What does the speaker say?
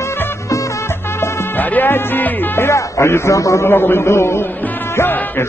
Mariachi, mira. Ahí está para la juventud. El